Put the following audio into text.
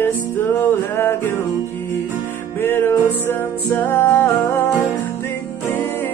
यस्तो लाग्यो कि मेरो संसार। तिमी।